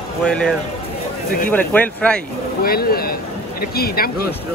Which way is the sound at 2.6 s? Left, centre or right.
Left.